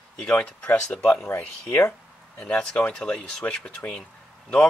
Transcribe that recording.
You're going to press the button right here, and that's going to let you switch between normal.